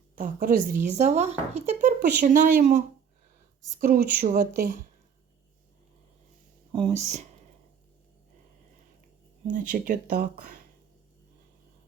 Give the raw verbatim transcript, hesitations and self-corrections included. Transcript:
Так, розрізала. І тепер починаємо скручувати. Ось. Значить, отак.